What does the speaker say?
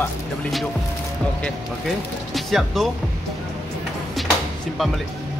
Dia boleh hidup. Okey. Okey. Siap tu simpan balik.